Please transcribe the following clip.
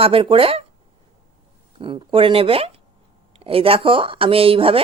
মাপের করে করে নেবে। এই দেখো, আমি এইভাবে।